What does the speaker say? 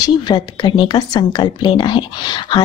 व्रत करने का संकल्प लेना है।